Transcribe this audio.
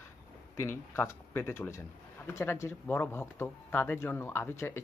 তিনি কাজ পেতে চলেছেন। আবির চ্যাটার্জির বড় ভক্ত, তাদের জন্য আবির।